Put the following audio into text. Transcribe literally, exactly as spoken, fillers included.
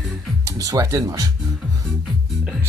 I'm sweating, much.